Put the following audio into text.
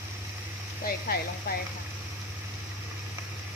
ใส่ไข่ลงไปค่ะ